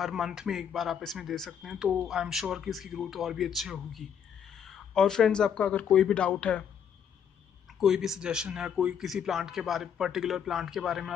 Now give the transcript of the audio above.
हर month में एक बार आप इसमें दे सकते हैं, तो I am sure कि इसकी ग्रोथ और भी अच्छी होगी। और फ्रेंड्स, आपका अगर कोई भी डाउट है, कोई भी सजेशन है, कोई किसी प्लांट के बारे, पर्टिकुलर प्लांट के बारे में।